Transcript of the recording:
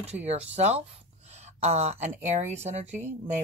To yourself. An Aries energy may